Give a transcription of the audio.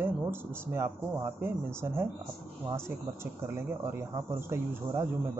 Notes, उसमें आपको वहाँ पे मेंशन है, आप वहाँ से एक बार चेक कर लेंगे। और यहाँ पर उसका यूज हो रहा है जो मैं।